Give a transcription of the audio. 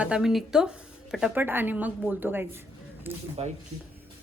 आता मी निघतो पटापट आणि मग बोलतो गाईज. बाईक.